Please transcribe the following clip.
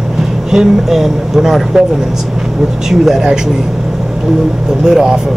Him and Bernard Heuvelmans were the two that actually blew the lid off of